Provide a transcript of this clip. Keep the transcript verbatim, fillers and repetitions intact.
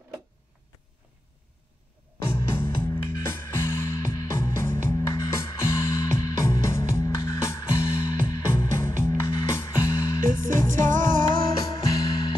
It's the time.